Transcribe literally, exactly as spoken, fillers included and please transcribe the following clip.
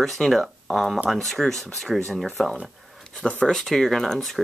First, you need to um, unscrew some screws in your phone. So the first two you're going to unscrew.